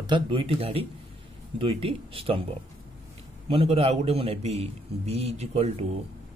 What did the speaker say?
ଅର୍ଥାତ୍ ଦୁଇଟି ଧାଡ଼ି, ଦୁଇଟି ସ୍ତମ୍ଭ। ମନେକର ଆଉ ଗୋଟେ ମୁଁ ନେବି, ବି is equal to.